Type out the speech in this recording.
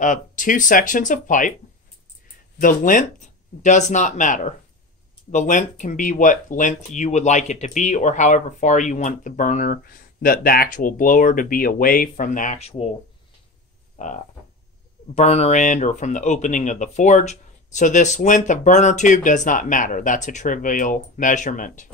of two sections of pipe. The length does not matter. The length can be what length you would like it to be, or however far you want the burner, the actual blower, to be away from the actual burner end or from the opening of the forge. So this length of burner tube does not matter. That's a trivial measurement.